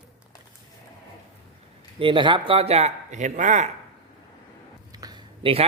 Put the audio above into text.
นี่นะครับก็จะเห็นว่า นี่ครับ